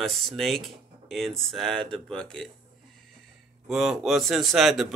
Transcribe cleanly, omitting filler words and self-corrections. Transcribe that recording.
My snake inside the bucket. Well, what's inside the